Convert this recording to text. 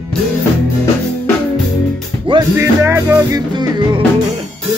Wetin I go give to you?